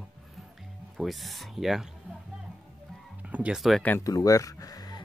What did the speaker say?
Pues ya estoy acá en tu lugar.